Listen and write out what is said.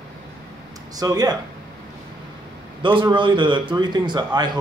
So yeah, those are really the three things that I hope.